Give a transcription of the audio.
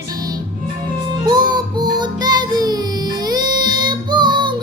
பூ பூத்தது.